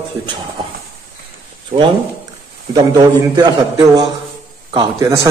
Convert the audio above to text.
Hi tha a chuan damdawiin te a hlat deuh a kang te nasa.